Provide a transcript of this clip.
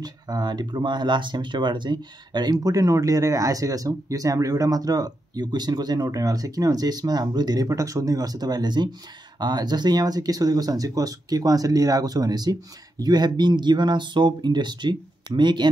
Diploma last सेमेस्टरबाट चाहिँ एउटा important note लिएर आइसकेका छौँ। यो चाहिँ हाम्रो एउटा मात्र यो क्वेसनको चाहिँ नोट हुनेवाला छ, किनभने चाहिँ यसमा हाम्रो धेरै पटक सोध्ने गर्छ तपाईँहरूले चाहिँ। जस्तै यहाँ चाहिँ के सोधेको छ भने चाहिँ के को आन्सर लिएर आएको छु भनेपछि, you have been given a soap industry, make an